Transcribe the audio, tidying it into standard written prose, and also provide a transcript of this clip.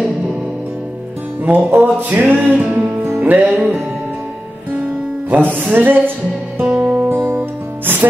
もう10年忘れず。